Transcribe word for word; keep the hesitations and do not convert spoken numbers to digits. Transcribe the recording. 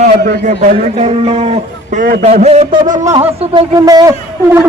ದೇಗೆ ಬಲಿಗಲ್ಲು ಹೋದ ಹೋದವೆಲ್ಲ ಹಸುಬೆಗಿಲು.